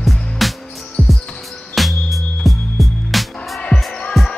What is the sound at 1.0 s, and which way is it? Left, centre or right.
Music, left.